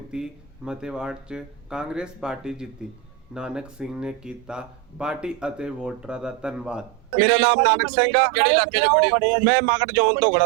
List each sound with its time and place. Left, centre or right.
0.1 s speech: centre